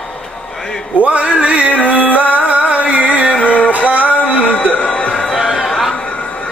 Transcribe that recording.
ولله الحمد.